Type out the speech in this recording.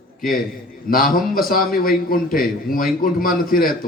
કે નાહમ વસામી વૈકુંઠે, હું વૈકુંઠમાં નથી રહેતો.